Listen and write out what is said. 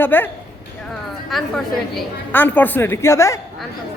হবে? Unfortunately. Unfortunately. কি হবে? আনফরচুনেটলি।